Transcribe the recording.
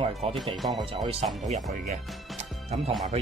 為嗰啲地方佢就可以滲到入去嘅。咁同埋佢。